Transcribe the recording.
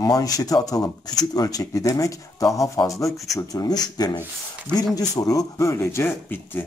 Manşeti atalım. Küçük ölçekli demek daha fazla küçültülmüş demek. Birinci soru böylece bitti.